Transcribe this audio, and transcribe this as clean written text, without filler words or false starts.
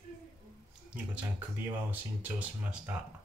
ニコちゃん、首輪を新調しました。